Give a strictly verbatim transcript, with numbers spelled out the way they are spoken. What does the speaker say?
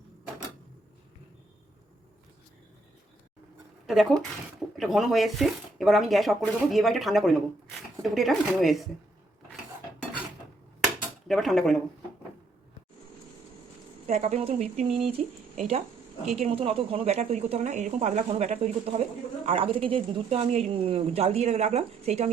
এটা দেখো, এটা ঘন হয়ে এসছে। এবার আমি গ্যাস অফ করে দেবো, দিয়ে এবার এটা ঠান্ডা করে নেবো। ফুটে ফুটে এটা ঘন হয়ে এসছে, এটা আবার ঠান্ডা করে নেবো। এক কাপের মতন হুইপ ক্রিম নিয়ে নিয়েছি। এইটা কেকের মতন অত ঘন ব্যাটার তৈরি করতে হবে না, এরকম পাতলা ঘন ব্যাটার তৈরি করতে হবে। আর আগে থেকে যে দুধটা আমি এই জাল দিয়ে রাখলাম সেইটা আমি।